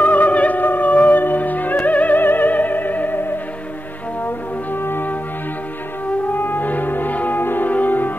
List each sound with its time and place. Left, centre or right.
0.0 s music: left
4.8 s music: left